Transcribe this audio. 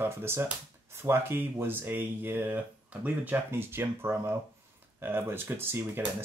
Card for the set. Thwackey was a, I believe a Japanese gym promo, but it's good to see we get it in the